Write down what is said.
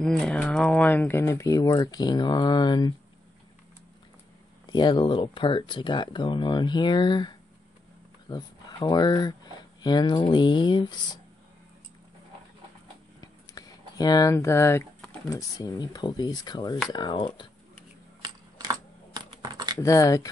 Now I'm going to be working on the other little parts I got going on here. The flower and the leaves. And the, let's see, let me pull these colors out. The